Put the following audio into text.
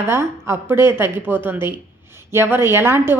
అప్పుడే తగ్గిపోతుంది. ఎవరు ఎలాంటి